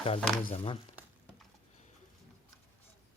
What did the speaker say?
Çıkardığınız zaman.